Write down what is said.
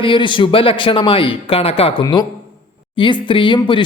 വലിയൊരു ശുഭലക്ഷണമായി കണക്കാക്കുന്നു. ഈ സ്ത്രീയും.